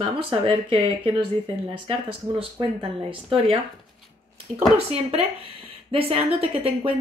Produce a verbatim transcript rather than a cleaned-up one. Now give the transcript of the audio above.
Vamos a ver qué, qué nos dicen las cartas, cómo nos cuentan la historia. Y como siempre, deseándote que te encuentres.